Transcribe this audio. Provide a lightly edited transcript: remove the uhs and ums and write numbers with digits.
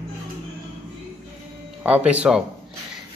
Ó, pessoal.